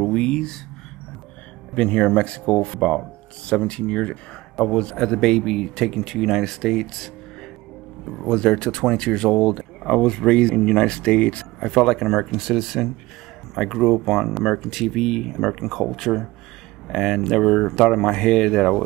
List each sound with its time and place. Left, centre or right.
0.0 s a sound: centre
1.8 s speech: left
4.9 s speech: centre
8.1 s speech: centre; by 11.4 s left
11.6 s speech: centre